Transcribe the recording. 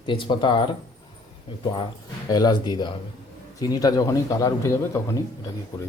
তেজপাতা আর একটু এলাচ দিয়ে দেওয়া হবে। চিনিটা যখনই কালার উঠে যাবে তখনই এটাকে করে।